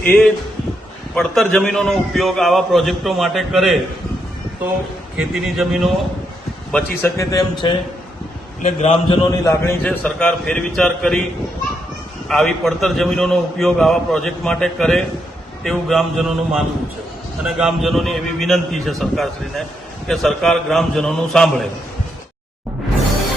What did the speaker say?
એ પડતર જમીનોનો ઉપયોગ આવા પ્રોજેક્ટો માટે કરે તો ખેતીની જમીનો બચી શકે તેમ છે. એટલે ગ્રામજનોની લાગણી છે, સરકાર ફેરવિચાર કરી આવી પડતર જમીનોનો ઉપયોગ આવા પ્રોજેક્ટ માટે કરે તેવું ગ્રામજનોનું માનવું છે અને ગ્રામજનોની એવી વિનંતી છે સરકારશ્રીને કે સરકાર ગ્રામજનોનું સાંભળે.